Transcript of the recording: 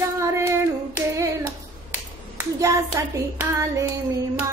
रेणुकेला, तुझ्यासाठी आले मी.